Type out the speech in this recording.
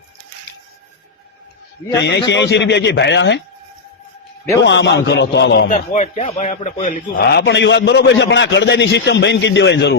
તો 80-80 રૂપિયા જે ભાડ્યા હે, શું આમ આમ કરો તો હાલો આમાં. ક્યાં ભાઈ, આપણે કોઈ લીધું? હા, પણ એ વાત બરોબર છે, પણ આ કડદાની સિસ્ટમ બંધ કરી દેવાની જરૂર.